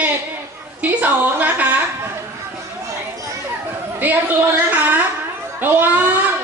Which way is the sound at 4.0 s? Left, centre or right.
Right.